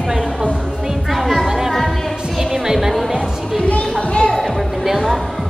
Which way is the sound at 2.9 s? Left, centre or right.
Centre.